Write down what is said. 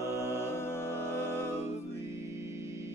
Thee.